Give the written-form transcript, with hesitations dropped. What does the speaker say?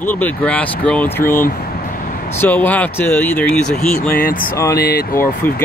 A little bit of grass growing through them. So we'll have to either use a heat lance on it, or if we've